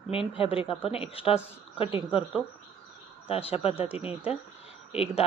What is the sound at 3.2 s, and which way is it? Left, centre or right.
Speech, left.